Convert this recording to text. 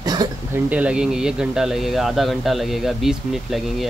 घंटे लगेंगे, 1 घंटा लगेगा, आधा घंटा लगेगा, 20 मिनट लगेंगे।